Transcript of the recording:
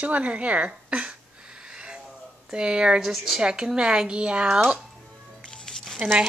Chew on her hair. They are just checking Maggie out. And I